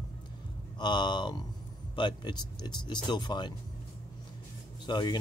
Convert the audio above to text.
But it's still fine. So you're